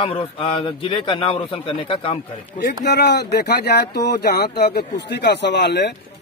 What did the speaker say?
जिले का नाम रोशन करने का काम करें। एक तरह देखा जाए तो जहां तक कुश्ती का सवाल है,